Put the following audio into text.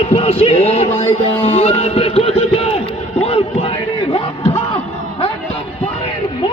Oh my God! বল পায়নি, রক্ষা একদম বারের।